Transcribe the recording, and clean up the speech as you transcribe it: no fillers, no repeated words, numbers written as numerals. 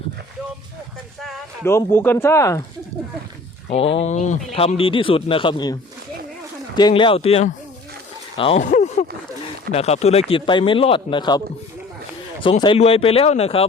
โดมปลูกกัญชาค่ะ โดมปลูกกัญชา โอ้ทำดีที่สุดนะครับนี่ เจ๊งแล้วเตียง เอา นะครับ ธุรกิจไปไม่รอดนะครับ สงสัยรวยไปแล้วนะครับ